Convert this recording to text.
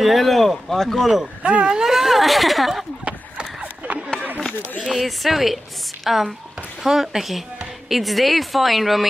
Hello, acolo. Okay, so it's okay. It's day 4 in Romania.